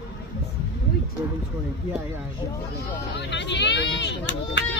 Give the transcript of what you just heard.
They've been scoring. Yeah.